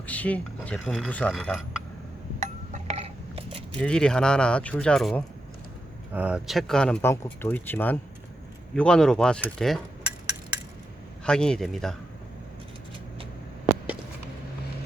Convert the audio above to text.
역시 제품이 우수합니다. 일일이 하나하나 줄자로 체크하는 방법도 있지만 육안으로 봤을 때 확인이 됩니다.